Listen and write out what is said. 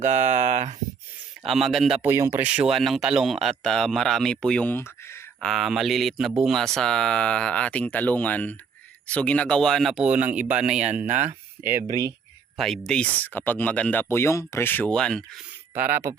Maganda po yung presyuhan ng talong at marami po yung maliliit na bunga sa ating talungan. So ginagawa na po ng iba na yan na every 5 days kapag maganda po yung presyuhan. Para po.